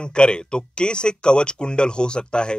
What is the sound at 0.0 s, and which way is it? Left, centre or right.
Speech, left.